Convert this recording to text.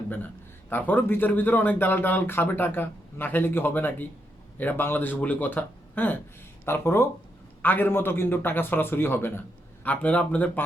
না। তারপরও ভিতরে ভিতরে অনেক দালাল টালাল খাবে টাকা, না খাইলে কি হবে নাকি? এটা বাংলাদেশ বলে কথা। হ্যাঁ, তারপরেও আগের মতো কিন্তু টাকা সরাসরি হবে না। আপনারা আপনাদের।